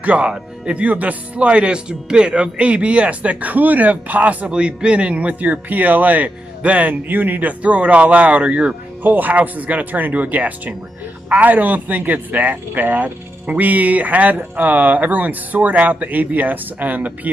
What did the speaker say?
God, if you have the slightest bit of ABS that could have possibly been in with your PLA, then you need to throw it all out or your whole house is going to turn into a gas chamber. I don't think it's that bad. We had everyone sort out the ABS and the